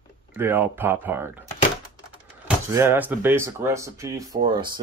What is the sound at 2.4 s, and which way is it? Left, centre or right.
Speech, centre.